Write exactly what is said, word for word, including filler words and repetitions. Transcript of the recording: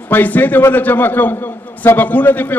پیسې دې وله جمع کوو، سبقونه دې پرې.